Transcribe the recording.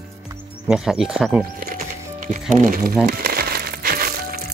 เนี่ยค่ะอีกขั้นหนึ่ง อีกขั้นหนึ่งเพื่อนๆ